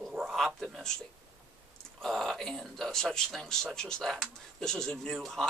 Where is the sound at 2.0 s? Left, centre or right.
Centre.